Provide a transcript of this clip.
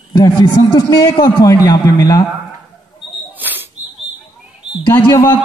Referee संतुष्ट ने एक और पॉइंट यहां पे मिला। गाजियाबाद।